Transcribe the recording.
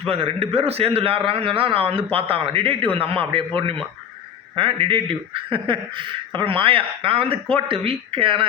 பாருங்க, ரெண்டு பேரும் சேர்ந்து விளையாடுறாங்கன்னு சொன்னால் நான் வந்து பார்த்தாங்க. டிடெக்டிவ் வந்து அம்மா அப்படியே பூர்ணிமா, டிடெக்டிவ். அப்புறம் மாயா, நான் வந்து கோர்ட்டு வீக்கான.